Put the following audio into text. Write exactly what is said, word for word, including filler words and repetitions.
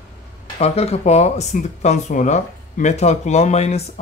Arka kapağı ısındıktan sonra metal kullanmayınız.